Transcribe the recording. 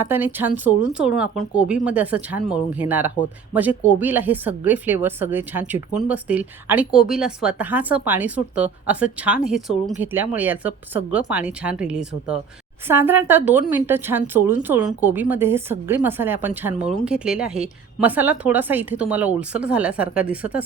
हाताने छान चोळून चोळून आपण कोबीमध्ये असं छान मळून घेणार आहोत. म्हणजे कोबीला हे सगळे फ्लेवर सगळे छान चिटकून बसतील आणि कोबीला स्वतःचं पाणी सुटतं. असं छान हे चोळून घेतल्यामुळे याचं सगळं पाणी छान रिलीज होतं. साधारणतः 2 मिनटं छान चोळून चोळून कोबीमध्ये हे सगळे मसाले आपण छान मळून घेतलेले आहे. मसाला थोडासा इथे तुम्हाला ओलसर झाल्यासारखा दिसत.